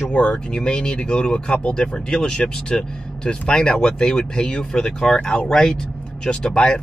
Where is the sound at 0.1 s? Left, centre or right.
Centre.